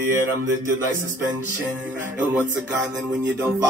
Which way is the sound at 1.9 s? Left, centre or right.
Centre.